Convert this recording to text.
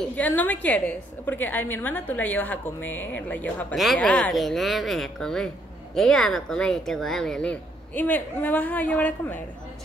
Ya no me quieres, porque a mi hermana tú la llevas a comer, la llevas a pasear. No, pero que nada más a comer. Yo amo comer, yo tengo hambre, amigo. ¿Y me vas a llevar a comer?